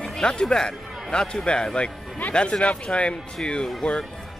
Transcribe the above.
Not too bad. Not too bad. Like, that's enough time to work.